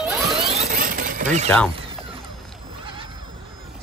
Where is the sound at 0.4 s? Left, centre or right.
Right.